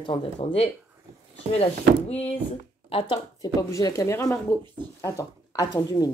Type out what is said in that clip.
Attendez, attendez. Je vais lâcher Louise. Attends, fais pas bouger la caméra, Margot. Attends, attends 2 minutes.